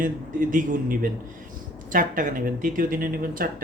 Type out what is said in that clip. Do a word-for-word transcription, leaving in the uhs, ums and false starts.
দ্বিগুণ নেবেন, চার টাকা নেবেন, তৃতীয় দিনে নেবেন চার টাকা।